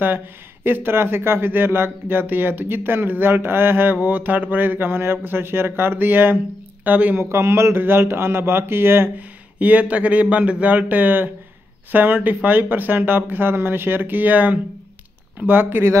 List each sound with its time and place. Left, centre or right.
0.7 s speech: right
7.2 s a man's voice: right
7.8 s speech: right
9.6 s speech: right